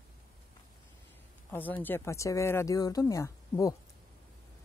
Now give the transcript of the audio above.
Az önce paçavera diyordum ya, bu.